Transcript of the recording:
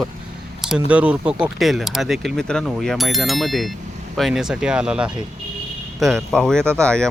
सुंदर उर्फ कॉकटेल हा देखील मित्रांनो या मैदानामध्ये पाहण्यासाठी आलेला आहे. तर पाहूयात आता या.